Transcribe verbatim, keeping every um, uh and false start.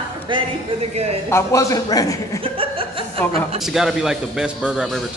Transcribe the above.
Ready for the good. I wasn't ready. Okay. It's gotta be like the best burger I've ever